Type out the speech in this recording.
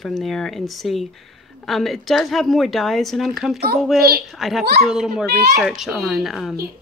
From there and see. It does have more dyes than I'm comfortable with. I'd have to do a little more research on.